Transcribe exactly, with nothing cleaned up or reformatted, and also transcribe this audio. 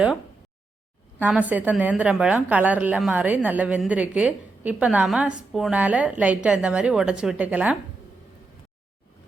நாம் சேர்த்த நேந்திரம்பழம் கலரெல்லாம் மாறி நல்லா வெந்திருக்கு. இப்போ நாம் ஸ்பூனால் லைட்டாக இந்த மாதிரி உடச்சி விட்டுக்கலாம்.